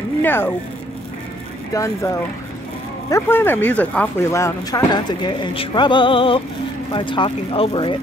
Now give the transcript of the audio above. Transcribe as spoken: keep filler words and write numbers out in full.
No. Dunzo. They're playing their music awfully loud. I'm trying not to get in trouble by talking over it.